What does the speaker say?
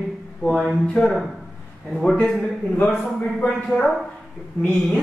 Midpoint theorem. And what is inverse of midpoint theorem? It means